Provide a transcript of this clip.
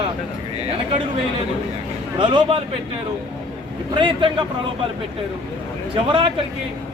వెనకడుగు వేయలేదు. ప్రలోభాలు పెట్టారు, విపరీతంగా ప్రలోభాలు పెట్టారు. చివరాఖరికి.